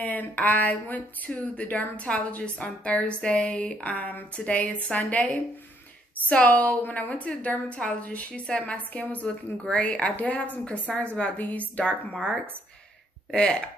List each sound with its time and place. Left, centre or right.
0.0 s a woman's voice: left
6.2 s a woman's voice: left